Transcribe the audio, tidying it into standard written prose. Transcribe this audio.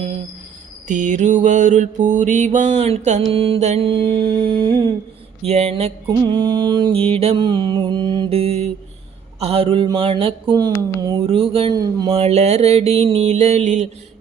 திருவருள் புரிவான் கந்தன் எனக்கும் இடம் உண்டு. அருள் மணக்கும் முருகன் மலரடி நிழலில்.